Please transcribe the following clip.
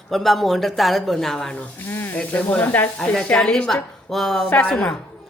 પણ બા મોહનથાળ તારે જ બનાવવાનો. એટલે બોલો. મોહનથાળ એટલે ચાંદી specialist સાસુમાં.